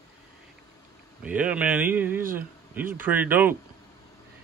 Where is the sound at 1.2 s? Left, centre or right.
Centre.